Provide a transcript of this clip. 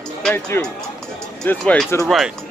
Thank you. This way, to the right.